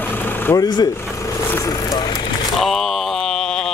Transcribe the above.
What is it? Oh.